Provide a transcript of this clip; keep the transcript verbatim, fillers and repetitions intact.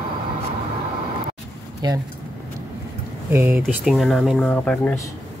Yan. Eh, testing na namin mga kapartners.